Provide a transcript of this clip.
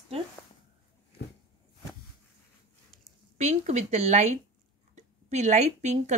Pink with light pink.